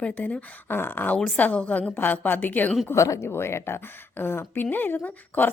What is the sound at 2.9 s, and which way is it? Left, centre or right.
A woman's voice, left.